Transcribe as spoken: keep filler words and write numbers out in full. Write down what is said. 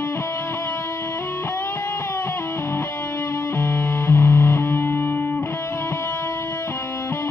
(no speech)